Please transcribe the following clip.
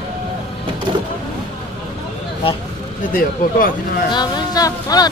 Nè, để bỏ con thì nó. Ờ, bây giờ.